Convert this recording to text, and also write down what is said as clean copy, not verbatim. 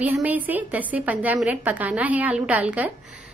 अभी हमें इसे 10 से 15 मिनट पकाना है आलू डालकर।